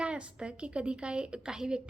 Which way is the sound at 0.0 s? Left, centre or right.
Right.